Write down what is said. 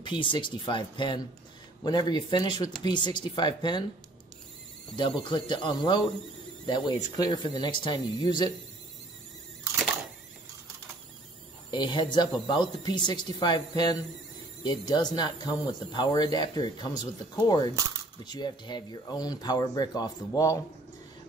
P65 pen. Whenever you finish with the P65 pen, double click to unload. That way it's clear for the next time you use it. A heads up about the P65 pen, it does not come with the power adapter. It comes with the cord, but you have to have your own power brick off the wall.